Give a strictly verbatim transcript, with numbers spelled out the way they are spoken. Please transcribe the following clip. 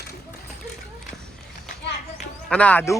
અને આદુ.